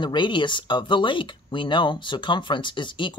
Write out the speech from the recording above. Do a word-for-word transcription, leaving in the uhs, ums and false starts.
The radius of the lake. We know circumference is equal